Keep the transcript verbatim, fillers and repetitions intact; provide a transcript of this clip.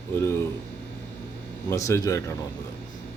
ഒരു മെസ്സേജുമായിട്ടാണ് വന്നത്.